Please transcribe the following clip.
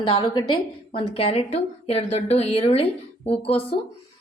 ಒಂದು ಆಲೂಗಡ್ಡೆ, ಒಂದು ಕ್ಯಾರೆಟು, ಎರಡು ದೊಡ್ಡ ಈರುಳ್ಳಿ, ಹೂಕೋಸು.